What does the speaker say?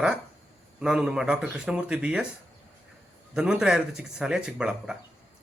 ನಾನು ನಮ್ಮ doctor Krishnamurthy BS, Dhanvantari Ayurveda ಚಿಕಿತ್ಸಾಲಯ, Chikkaballapur.